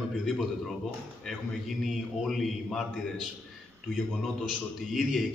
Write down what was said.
Με οποιοδήποτε τρόπο. Έχουμε γίνει όλοι μάρτυρες του γεγονότος ότι η ίδια η